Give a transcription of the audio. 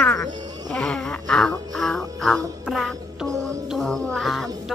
É au, au, au pra todo lado.